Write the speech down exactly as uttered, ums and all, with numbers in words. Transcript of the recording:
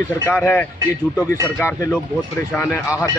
सरकार है, ये झूठों की सरकार से लोग बहुत परेशान हैं, आहत।